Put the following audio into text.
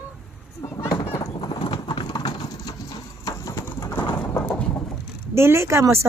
Dili ka mo.